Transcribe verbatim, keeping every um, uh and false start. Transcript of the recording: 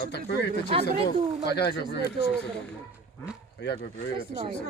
А так перевірте, чи все добре. Так як ви перевірите, чи все добре? А як ви перевірите, чи все